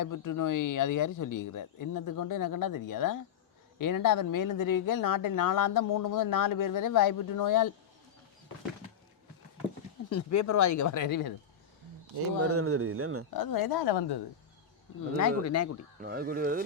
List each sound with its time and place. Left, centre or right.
0.0 s speech: left
10.1 s speech: left
12.4 s speech: right
13.3 s a woman's voice: left
15.1 s speech: left
16.0 s speech: right